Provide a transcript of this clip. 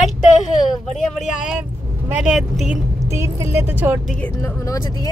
But बढ़िया बढ़िया आए। मैंने तीन पिल्ले तो छोड़ दिए, नोच दिए।